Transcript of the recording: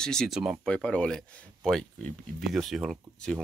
Sì, insomma, poi parole, poi il video si